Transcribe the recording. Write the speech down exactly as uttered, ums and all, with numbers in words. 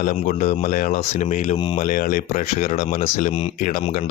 കൊണ്ട് മലയാള സിനിമയിലും മലയാളി പ്രേക്ഷകരുടെ മനസ്സിലും ഇടം കണ്ട.